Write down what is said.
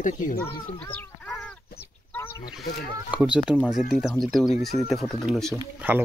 সূৰ্যটোৰ মাজেদি তাহোন যেতিয়া উৰি গৈছে, তেতিয়া ফটোটো লৈছোঁ, ভাল।